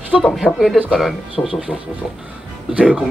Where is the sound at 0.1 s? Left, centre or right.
Left.